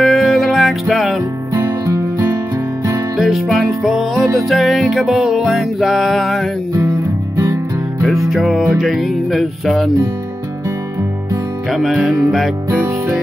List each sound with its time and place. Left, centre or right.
0.0 s music: centre
1.5 s music: right
3.2 s music: centre
6.7 s music: right
8.3 s music: centre
11.7 s music: centre